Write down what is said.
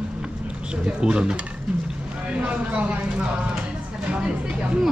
最高だね。